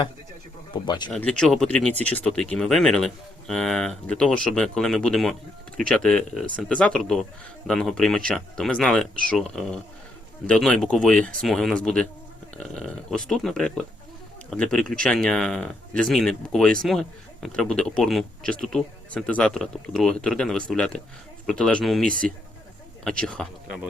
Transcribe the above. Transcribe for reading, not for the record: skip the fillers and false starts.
Побачимо. Для чого потрібні ці частоти, які ми виміряли? Для того, щоб коли ми будемо підключати синтезатор до даного приймача, то ми знали, що для одної бокової смуги у нас буде ось тут, наприклад. А для переключання, для зміни бокової смуги нам треба буде опорну частоту синтезатора, тобто другого гетеродина, виставляти в протилежному місці АЧХ. Треба.